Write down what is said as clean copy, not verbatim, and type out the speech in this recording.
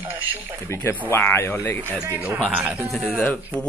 书本 Be careful 啊，your leg at below 啊，步步。